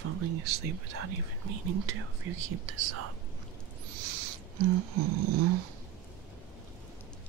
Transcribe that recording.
Falling asleep without even meaning to if you keep this up. Mm-hmm.